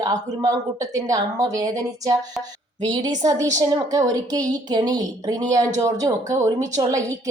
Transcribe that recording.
രാഹുൽ മാങ്കൂട്ടത്തിന്റെ അമ്മ വേദനിച്ച VD സതീശനും ഒക്കെ ഒരുക്കിയ ഈ കെണിയിൽ, റിനിയാൻ ജോർജും ഒക്കെ ഒരുമിച്ചുള്ള ഈ